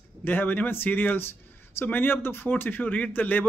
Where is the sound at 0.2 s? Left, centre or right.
Left.